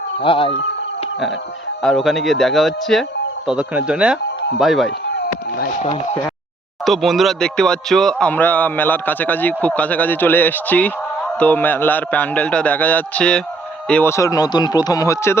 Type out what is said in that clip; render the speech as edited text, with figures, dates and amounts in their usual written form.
High. হ্যাঁ, আর ওখানে গিয়ে দেখা হচ্ছে, ততক্ষণের জন্য বাই বাই। তো বন্ধুরা দেখতে পাচ্ছ আমরা মেলার কাছাকাছি, খুব কাছাকাছি চলে এসেছি। তো মেলার প্যান্ডেলটা দেখা যাচ্ছে, এবছর নতুন প্রথম হচ্ছে।